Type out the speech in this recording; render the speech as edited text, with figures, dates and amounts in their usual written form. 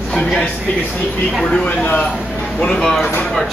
So if you guys take a sneak peek, we're doing one of our.